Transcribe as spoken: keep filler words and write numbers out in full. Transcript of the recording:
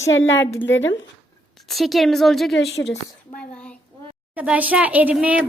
Başarılar dilerim. Şekerimiz olunca görüşürüz. Bay bay. Arkadaşlar, erimeye